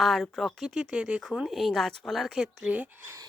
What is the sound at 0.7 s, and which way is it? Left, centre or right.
Speech, centre.